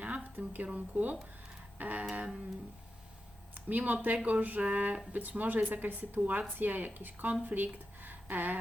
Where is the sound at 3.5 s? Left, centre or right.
Right.